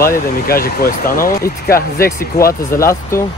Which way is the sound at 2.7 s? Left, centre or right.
Centre.